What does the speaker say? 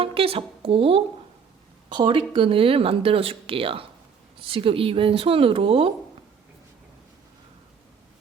함께 잡고 거리끈을 만들어 줄게요. 지금 이 왼손으로.